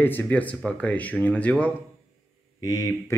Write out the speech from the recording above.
Эти берцы пока еще не надевал. И